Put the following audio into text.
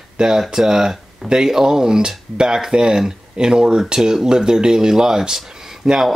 that they owned back then in order to live their daily lives. Now,